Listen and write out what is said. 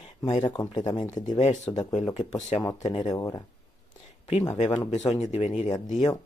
Ma era completamente diverso da quello che possiamo ottenere ora. Prima avevano bisogno di venire a Dio.